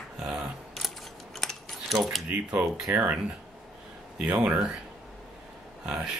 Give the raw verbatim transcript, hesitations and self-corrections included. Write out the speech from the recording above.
Uh, Sculpture Depot Karen, the owner, uh,